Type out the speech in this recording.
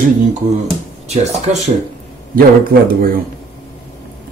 Жиденькую часть каши я выкладываю.